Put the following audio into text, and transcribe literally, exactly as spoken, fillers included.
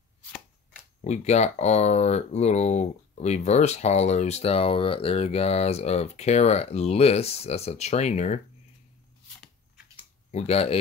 We got our little reverse holo style right there, guys, of Kara Liss. That's a trainer. We got a